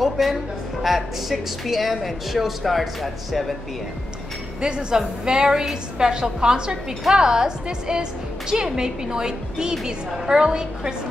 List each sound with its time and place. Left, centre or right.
0.0 s music: centre
0.8 s speech: centre
4.6 s a woman's voice: right